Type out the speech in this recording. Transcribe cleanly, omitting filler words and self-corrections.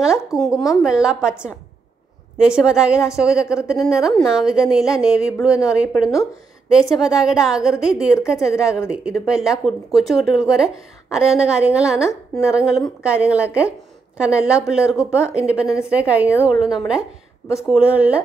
കുങ്കുമം, വെള്ള, പച്ച. ദേശീയ പതാകയിൽ അശോക ചക്രത്തിന്റെ നിറം നാവിക നീല, നേവി ബ്ലൂ എന്നറിയപ്പെടുന്നു. ദേശീയ പതാകയുടെ ആകൃതി ദീർഘചതുരാകൃതി. ഇതിപ്പോൾ എല്ലാ കൊച്ചു കുട്ടികൾക്ക് വരെ അറിയാവുന്ന കാര്യങ്ങളാണ് നിറങ്ങളും കാര്യങ്ങളൊക്കെ. കാരണം എല്ലാ പിള്ളേർക്കും ഇപ്പോൾ ഇൻഡിപെൻഡൻസ് ഡേ കഴിഞ്ഞതേ ഉള്ളൂ നമ്മുടെ. ഇപ്പോൾ സ്കൂളുകളിൽ.